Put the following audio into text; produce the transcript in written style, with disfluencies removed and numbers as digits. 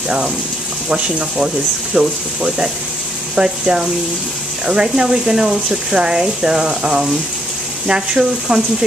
Washing of all his clothes before that. But right now we're gonna also try the natural concentrate.